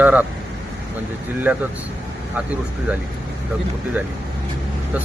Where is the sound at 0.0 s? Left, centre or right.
Centre.